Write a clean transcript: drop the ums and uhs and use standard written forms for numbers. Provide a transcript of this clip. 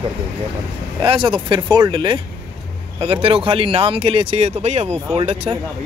कर देंगे अपन। ऐसा तो फिर फोल्ड ले, अगर तेरे को खाली नाम के लिए चाहिए तो भैया वो फोल्ड अच्छा है।